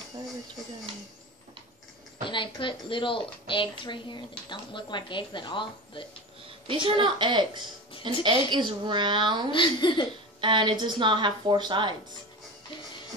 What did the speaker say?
Fireworks are done. And I put little eggs right here that don't look like eggs at all, but these are not eggs. An egg is round and it does not have four sides.